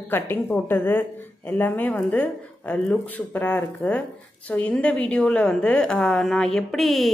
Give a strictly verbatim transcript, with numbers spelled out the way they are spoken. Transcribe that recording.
Cutting போட்டது எல்லாமே வந்து லுக் சூப்பராக இருக்குது. ஸோ இந்த வீடியோவில் வந்து நான் எப்படி